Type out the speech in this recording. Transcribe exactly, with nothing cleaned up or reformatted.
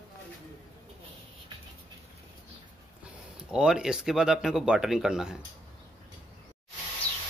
और इसके बाद अपने को वाटरिंग करना है।